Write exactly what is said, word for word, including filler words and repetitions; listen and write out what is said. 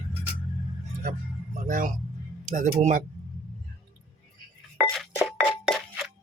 ครับบักนาว แล้วแต่ผู้มัก